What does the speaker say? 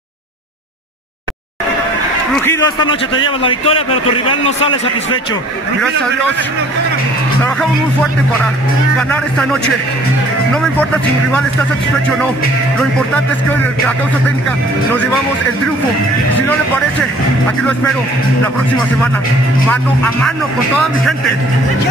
Rugido, esta noche te llevas la victoria, pero tu rival no sale satisfecho. Gracias a Dios, trabajamos muy fuerte para ganar esta noche. No me importa si mi rival está satisfecho o no. Lo importante es que hoy en la causa técnica nos llevamos el triunfo. Y si no le parece, aquí lo espero la próxima semana, mano a mano con toda mi gente.